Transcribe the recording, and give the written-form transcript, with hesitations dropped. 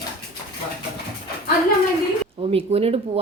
അപ്പോൾ മിക്കുവിനോട് പോവാൻ.